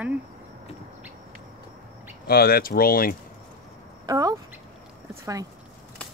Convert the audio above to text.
Oh, that's rolling. Oh, that's funny.